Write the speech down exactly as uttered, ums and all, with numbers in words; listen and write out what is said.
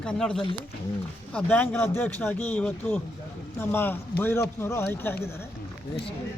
ಕನ್ನಡದಲ್ಲಿ ಆ ಬ್ಯಾಂಕ್ನ ಅಧ್ಯಕ್ಷರಾಗಿ ಇವತ್ತು ನಮ್ಮ ಭೈರಪ್ಪನವರು ಆಯ್ಕೆ ಆಗಿದ್ದಾರೆ.